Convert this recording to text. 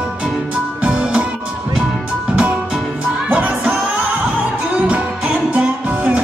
When I saw you and that girl.